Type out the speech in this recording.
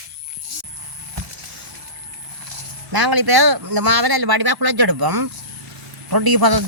நாங்கள் இப்போ இந்த மாவை நல்ல வடிவாக குழச்செடுப்போம். ரொட்டி பதம்.